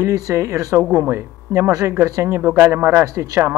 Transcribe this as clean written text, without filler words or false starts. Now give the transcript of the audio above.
Milicijai ir saugumui. Nemažai garsenybių galima rasti čia.